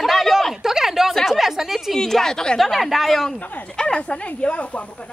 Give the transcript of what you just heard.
Ayong'e, togende ong'e, chibesa ne chingiya. Togende ayong'e. Ebesa nengiya baba kwamboka.